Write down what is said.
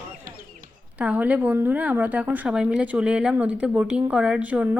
তাহলে বন্ধুরা, আমরা তো এখন সবাই মিলে চলে এলাম নদীতে বোটিং করার জন্য।